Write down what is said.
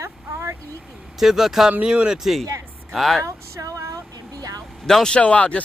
F-R-E-E. To the community. Yes. Come out, show out, and be out. Don't show out. Just